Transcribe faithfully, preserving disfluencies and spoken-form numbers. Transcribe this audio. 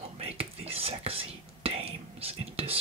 Will make the sexy dames into.